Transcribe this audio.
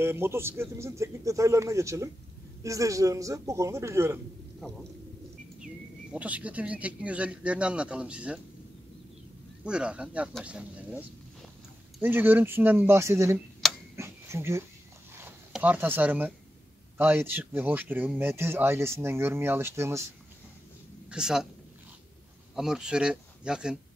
Motosikletimizin teknik detaylarına geçelim. İzleyicilerimize bu konuda bilgi verelim. Tamam. Motosikletimizin teknik özelliklerini anlatalım size. Buyur Hakan, yaklaş sen bize biraz. Önce görüntüsünden bahsedelim. Çünkü far tasarımı gayet şık ve hoş duruyor. MT ailesinden görmeye alıştığımız kısa, amortisöre yakın.